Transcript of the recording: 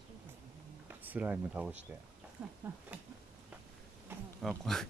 スライム倒して。あ、これ。